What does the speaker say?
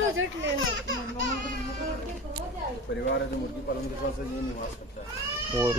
परिवार है जो मुर्गी पालन के साथ साथ ये निवास करता है। और।